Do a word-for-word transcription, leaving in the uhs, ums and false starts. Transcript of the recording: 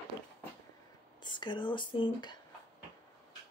It's got a little sink.